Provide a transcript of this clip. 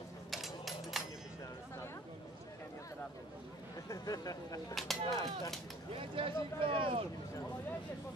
Jedziesz i gol!